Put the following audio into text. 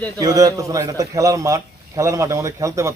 কেউ যাইতেছে না। এটা একটা খেলার মাঠ, খেলার মাঠের মধ্যে খেলতে পারতেছে।